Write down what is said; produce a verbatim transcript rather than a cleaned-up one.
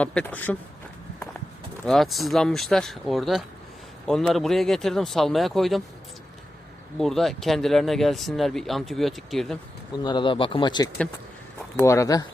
Muhabbet kuşum rahatsızlanmışlar orada. Onları buraya getirdim, salmaya koydum. Burada kendilerine gelsinler, bir antibiyotik girdim. Bunlara da bakıma çektim bu arada.